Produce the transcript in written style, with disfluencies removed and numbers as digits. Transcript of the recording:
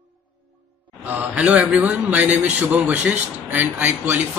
Hello everyone, my name is Shubham Vashisht and I qualified.